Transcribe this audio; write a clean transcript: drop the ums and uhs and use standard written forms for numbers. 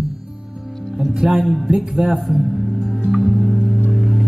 Einen kleinen Blick werfen.